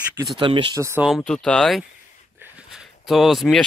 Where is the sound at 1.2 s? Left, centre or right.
Centre.